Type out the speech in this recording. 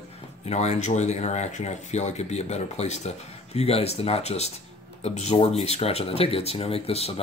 You know, I enjoy the interaction. I feel like it'd be a better place for you guys to not just absorb me scratching the tickets. You know, make this about.